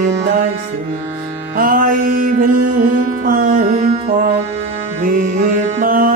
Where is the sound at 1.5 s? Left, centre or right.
Right.